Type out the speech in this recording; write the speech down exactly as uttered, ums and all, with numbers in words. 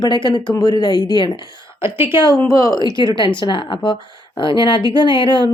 ഇവിടെയൊക്കെ നിൽക്കുമ്പോൾ ഒരു ധൈര്യമാണ്. ഒറ്റയ്ക്കാവുമ്പോൾ എനിക്കൊരു ടെൻഷനാണ്. അപ്പോൾ ഞാൻ അധിക നേരം.